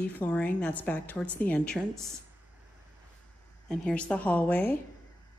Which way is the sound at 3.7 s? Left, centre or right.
Centre.